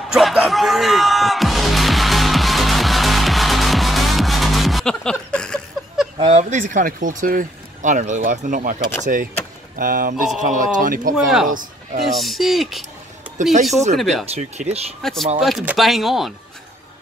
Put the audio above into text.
Drop that beat! But these are kind of cool too. I don't really like them, not my cup of tea. These are kind of like tiny pop vinyls. They're sick. The faces are a bit too kiddish. That's bang on.